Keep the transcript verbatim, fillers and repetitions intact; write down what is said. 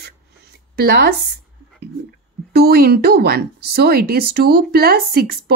plus two into one. So it is two plus six.